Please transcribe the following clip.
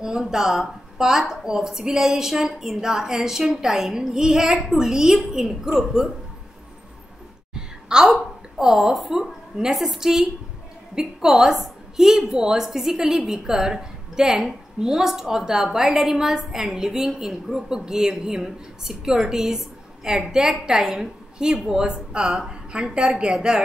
On the path of civilization in the ancient time, he had to live in group out of necessity because he was physically weaker than most of the wild animals, and living in group gave him securities. At that time, he was a hunter-gatherer.